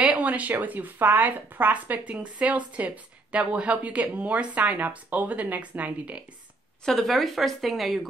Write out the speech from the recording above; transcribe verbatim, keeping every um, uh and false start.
Today I want to share with you five prospecting sales tips that will help you get more signups over the next ninety days. So the very first thing that you're